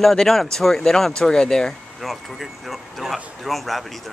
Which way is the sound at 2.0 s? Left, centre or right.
Centre.